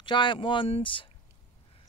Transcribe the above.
Giant ones.